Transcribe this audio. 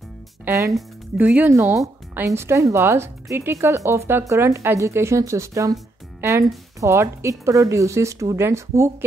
And do you know Einstein was critical of the current education system and thought it produces students who